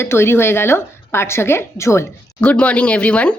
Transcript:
তৈরি হয়ে গেল পাট শাকের ঝোল। Good morning everyone.